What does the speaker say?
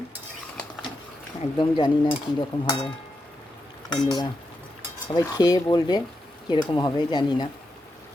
একদম জানি না কীরকম হবে বন্ধুরা, সবাই খেয়ে বলবে কীরকম হবে, জানি না।